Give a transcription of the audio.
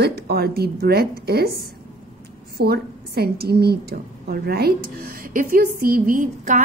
Width or the breadth is 4 centimeter. All right, if you see, we can't